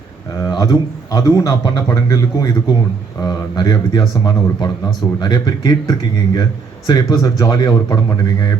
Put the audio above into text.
அதுவும் நான் பண்ண படங்களுக்கும் இதுக்கும் நிறைய வித்தியாசமான ஒரு படம் தான். ஸோ நிறைய பேர் கேட்டிருக்கீங்க இங்கே, சார் எப்போ சார் ஜாலியாக ஒரு படம் பண்ணுவீங்க?